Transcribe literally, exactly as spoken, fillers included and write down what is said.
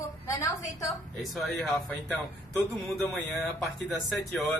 Não é não, Vitor? É isso aí, Rafa. Então, todo mundo amanhã, a partir das sete horas.